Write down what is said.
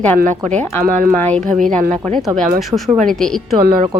রান্না করে, আমার মা এভাবেই রান্না করে। তবে আমার শ্বশুর বাড়িতে একটু অন্যরকম।